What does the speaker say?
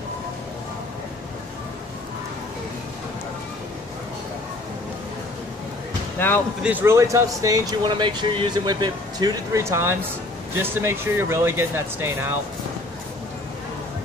Now, for these really tough stains, you want to make sure you're using Whip It 2 to 3 times just to make sure you're really getting that stain out.